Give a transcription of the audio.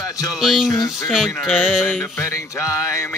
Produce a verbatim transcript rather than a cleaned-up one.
In the shadows. Betting time.